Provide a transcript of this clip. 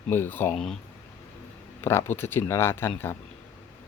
มือของ พระพุทธชินราชท่านครับ